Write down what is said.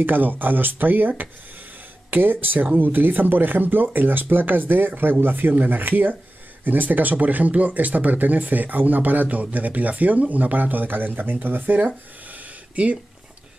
A los TRIAC que se utilizan, por ejemplo, en las placas de regulación de energía. En este caso, por ejemplo, esta pertenece a un aparato de depilación, un aparato de calentamiento de cera, y